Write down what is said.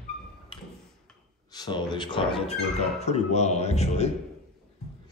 So these closets work out pretty well, actually.